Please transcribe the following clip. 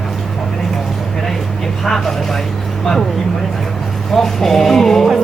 ขอแค่ได้มองขอแค่ได้เก็บภาพเหล่านั้นไว้มาพิมพ์ไว้ในใจก็พอ โอ้โห